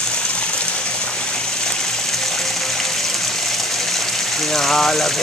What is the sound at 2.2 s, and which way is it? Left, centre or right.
Music, centre.